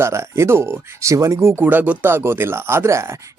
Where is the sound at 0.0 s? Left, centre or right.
Right.